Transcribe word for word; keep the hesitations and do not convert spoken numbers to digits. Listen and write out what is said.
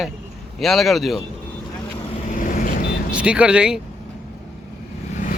અહીંયા લગાડી દો. સ્ટીકર છે ઈ.